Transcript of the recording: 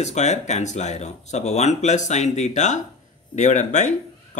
Square cancel ஆயிரும். So அப்போ 1 plus sin theta divided by.